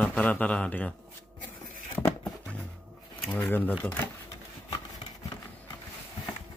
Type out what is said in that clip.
Tara, tara, halika. Magaganda to.